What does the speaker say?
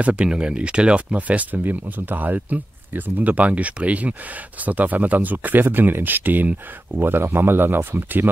Verbindungen. Ich stelle oft mal fest, wenn wir uns unterhalten, in diesen wunderbaren Gesprächen, dass dort auf einmal dann so Querverbindungen entstehen, wo wir dann auch manchmal dann auch vom Thema